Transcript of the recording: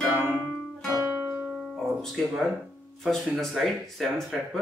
Down up, और उसके बाद first finger slide 7th fret पर।